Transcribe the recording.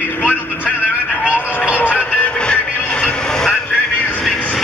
He's right on the tail there. Andrew Ross has contact there with Jamie Orton, and Jamie has been.